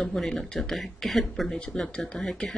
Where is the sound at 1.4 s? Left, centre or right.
Centre.